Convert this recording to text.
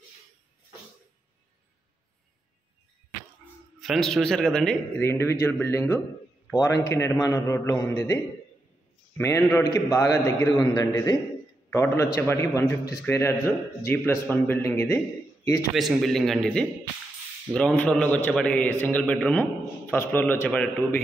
Friends చూశారు కదండి, ఇది ఇండివిజువల్ బిల్డింగు, పోరంకి నిర్మాణం రోడ్లో ఉంది. ఇది మెయిన్ రోడ్కి బాగా దగ్గరగా ఉందండి. ఇది టోటల్ వచ్చేపాటికి 150 square yards, G+1 building. ఇది east facing building అండి. ఇది గ్రౌండ్ ఫ్లోర్లోకి వచ్చేపాటికి single bedroom, first ఫ్లోర్లో వచ్చేపాటికి 2 BHK.